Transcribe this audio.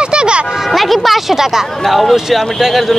টাকা নাকি 500 টাকা? না, অবশ্যই আমি টাকার জন্য।